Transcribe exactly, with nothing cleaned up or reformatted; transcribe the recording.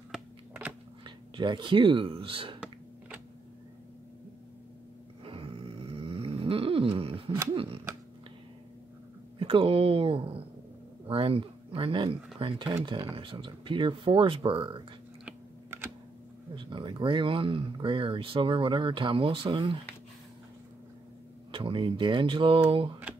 Jack Hughes. Mm-hmm. Mikko Ran Rantanen or something. Peter Forsberg. There's another gray one, gray or silver, whatever. Tom Wilson. Tony D'Angelo.